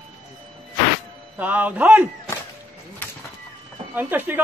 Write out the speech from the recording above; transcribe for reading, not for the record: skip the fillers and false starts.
सावधान। अंत्येष्टि।